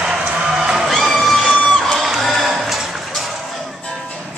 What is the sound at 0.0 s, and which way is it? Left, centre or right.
Music, centre.